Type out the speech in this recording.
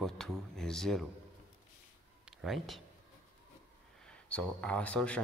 To a 0, right? So our solution.